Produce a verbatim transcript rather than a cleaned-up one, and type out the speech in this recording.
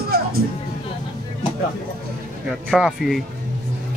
Got coffee.